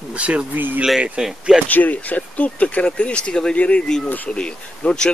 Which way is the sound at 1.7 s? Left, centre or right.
Left.